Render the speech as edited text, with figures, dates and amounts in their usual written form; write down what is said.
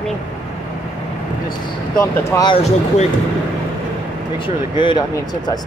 Me. Just dump the tires real quick. Make sure they're good. I mean, since I